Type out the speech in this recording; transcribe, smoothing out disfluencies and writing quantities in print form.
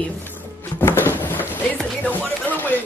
They sent me the watermelon wave.